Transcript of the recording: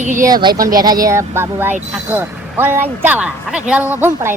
ગયું છે. ભાઈ પણ બેઠા છે, બાબુભાઈ ઠાકોર, ઓનલાઈન ચા વાળા, આખા ખેડામાં બૂમ પડાય.